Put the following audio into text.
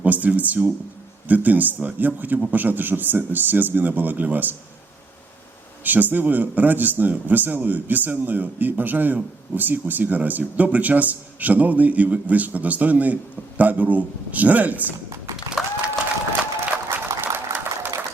Острівцю дитинства. Я б хотів побажати, щоб вся зміна була для вас щасливою, радісною, веселою, пісенною і бажаю усіх гараздів. Добрий час, шановний і високодостойний табору «Джерельце».